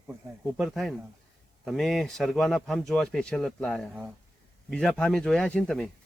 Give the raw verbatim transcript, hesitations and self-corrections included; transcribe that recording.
ઉપર થાય. ઉપર થાય ને? તમે સરગવાના ફાર્મ જોવા સ્પેશિયલ એટલા આયા? હા. બીજા ફાર્મે જોયા છે ને તમે?